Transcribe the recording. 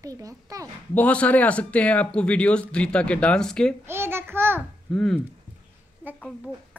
बहुत सारे आ सकते हैं आपको वीडियोस धृता के डांस के। ये देखो। देखो बुक।